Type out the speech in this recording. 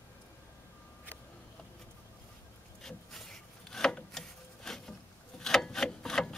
(no speech)